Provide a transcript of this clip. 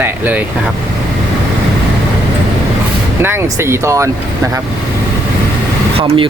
ตะเลยนะครับ นั่ง 4 ตอนนะครับ คอมมิว